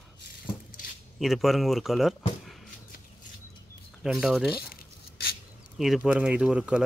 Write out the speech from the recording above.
இது பாருங்கள் ஒரு கலர். ரெண்டாவது இது பாருங்கள், இது ஒரு கலர்.